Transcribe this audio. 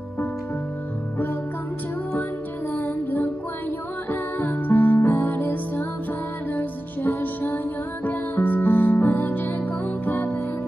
Welcome to Wonderland, look where you're at. Maddest of hatters, a Cheshire cat, magical cabin.